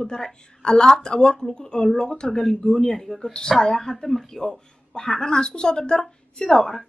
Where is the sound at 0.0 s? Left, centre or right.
Centre.